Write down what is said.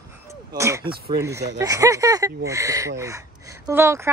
Oh, his friend is at that house. He wants to play. Little.